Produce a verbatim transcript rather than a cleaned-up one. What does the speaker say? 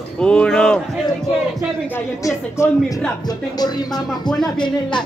Uno. La gente quiere que venga y empiece con mi rap. Yo tengo rima más buena, viene la